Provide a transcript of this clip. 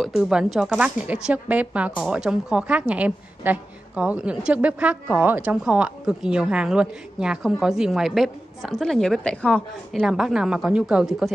Tư vấn cho các bác những cái chiếc bếp mà có ở trong kho khác nhà em. Đây, có những chiếc bếp khác có ở trong kho ạ, cực kỳ nhiều hàng luôn. Nhà không có gì ngoài bếp, sẵn rất là nhiều bếp tại kho. Nên làm bác nào mà có nhu cầu thì có thể.